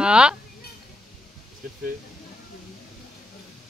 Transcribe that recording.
Ah. Qu'est-ce qu'elle fait?